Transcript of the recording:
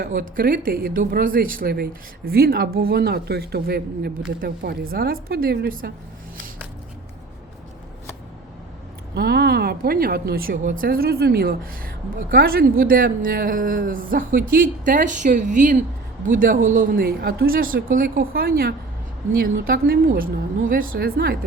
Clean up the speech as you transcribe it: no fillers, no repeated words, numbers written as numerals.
Відкритий і доброзичливий. Він або вона, той, хто ви будете в парі. Зараз подивлюся. А, понятно чого, це зрозуміло. Кожен буде захотіть те, що він буде головний. А тут же ж, коли кохання, ні, ну так не можна. Ну ви ж знаєте.